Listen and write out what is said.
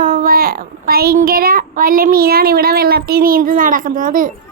ഭയങ്കര വലിയ മീനാണ് ഇവിടെ വെള്ളത്തിൽ നീന്തി നടക്കുന്നത്.